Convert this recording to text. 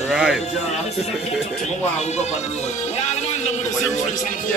Right. We want we go up on the road. Well, all the man them with the influence.